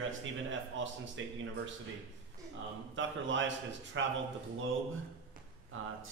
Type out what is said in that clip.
At Stephen F. Austin State University. Dr. Elias has traveled the globe.